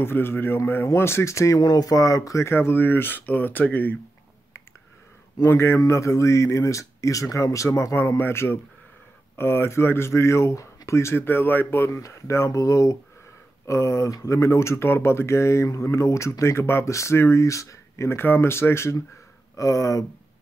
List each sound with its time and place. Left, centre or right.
0.0 s speech: left
1.6 s speech: left
2.5 s speech: left
5.5 s speech: left
11.9 s speech: left
19.5 s speech: left